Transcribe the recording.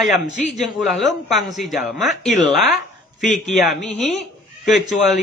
Yamsi jeung ulah lempang si jalma illa fi qiyamihi kecuali.